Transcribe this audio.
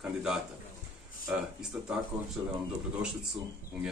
Kandidata. Isto tako želim vam dobrodošlicu u mjesto.